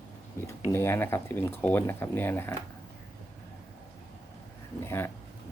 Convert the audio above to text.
มีทุกเนื้อนะครับที่เป็นโค้ดนะครับเนี่ยนะฮะ นี่ฮะ